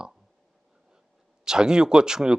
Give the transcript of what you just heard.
자기 욕구가 충족.